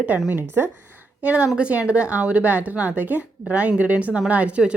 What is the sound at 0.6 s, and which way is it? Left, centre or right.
Speech, right.